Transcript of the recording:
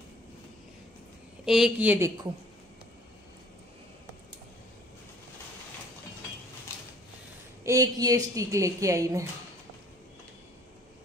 एक ये देखो, एक ये स्टिक लेके आई मैं।